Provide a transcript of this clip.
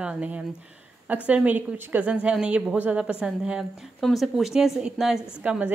डालने हैं। अक्सर मेरी कुछ कज़न्स हैं, उन्हें ये बहुत ज़्यादा पसंद है, तो मुझसे पूछती हैं इतना इसका मज़े।